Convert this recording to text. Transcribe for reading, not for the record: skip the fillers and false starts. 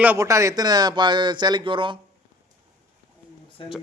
Kilo போட்டால் அது எத்தனை சேலைக்கு வரும்?